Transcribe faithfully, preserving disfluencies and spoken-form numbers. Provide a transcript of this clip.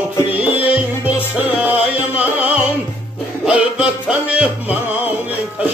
Xotining bo'lsa yomon, albatta mehmoning.